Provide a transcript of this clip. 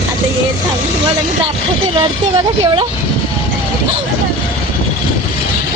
आता येईल, थांब, तुम्हाला मी दाखवते. रडते बघा केवढा.